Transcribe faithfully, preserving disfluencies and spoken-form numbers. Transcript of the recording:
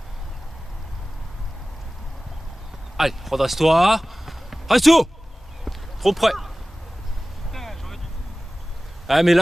Allez, redresse-toi. Reste. Trop près. Ah mais là.